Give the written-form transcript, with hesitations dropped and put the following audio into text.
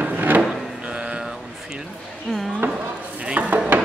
Und Film. Ring.